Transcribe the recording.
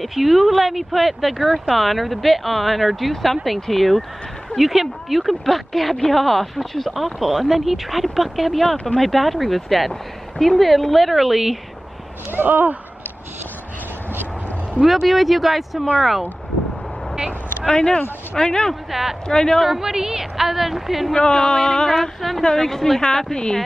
If you let me put the girth on or the bit on or do something to you, you can buck Gabby off, which was awful. And then he tried to buck Gabby off, but my battery was dead. He literally, oh. We'll be with you guys tomorrow. I know, I know, I know. Storm would eat, and then Finn would go in and grab some. That makes me happy.